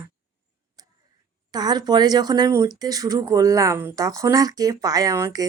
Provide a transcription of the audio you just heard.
তারপরে যখন আমি উঠতে শুরু করলাম তখন আর কে পায় আমাকে।